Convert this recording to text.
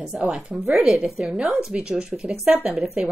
Oh, I converted. If they're known to be Jewish, we can accept them. But if they were